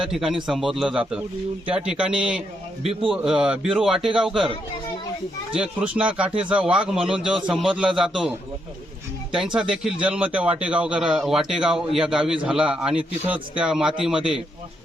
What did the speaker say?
ठिकाणी संबोधलं जातं. त्या ठिकाणी बिरू वाटेगावकर, जे कृष्णा काठेचा वाघ म्हणून जो संबोधला जातो, त्यांचा देखील जन्म त्या वाटेगाव या गावी झाला आणि तिथंच त्या मातीमध्ये.